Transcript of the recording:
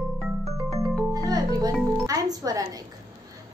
Hello everyone, I am Swara Naik.